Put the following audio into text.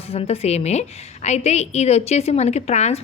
అంతా సేమే. అయితే ఇది వచ్చేసి మనకి.